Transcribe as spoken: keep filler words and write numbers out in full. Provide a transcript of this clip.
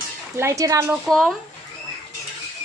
লাইটের আলো কম।